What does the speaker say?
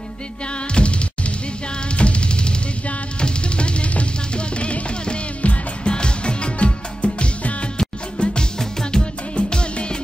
سنڌ جا، سنڌ جا، سنڌ جا دشمن اسان ڳولي ڳولي مارينداسين. سنڌ جا دشمن اسان ڳولي ڳولي.